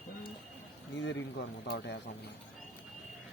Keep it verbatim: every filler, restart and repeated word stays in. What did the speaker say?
নিজে ঋণ কর্ম তাও টাকা কম না।